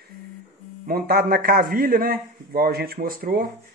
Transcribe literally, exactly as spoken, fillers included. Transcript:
Montado na cavilha, né? Igual a gente mostrou.